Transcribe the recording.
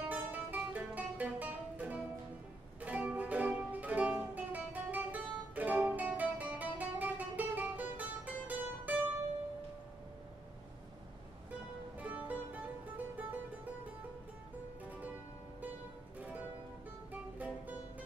(no speech)